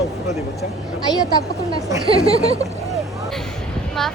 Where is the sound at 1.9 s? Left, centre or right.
Centre.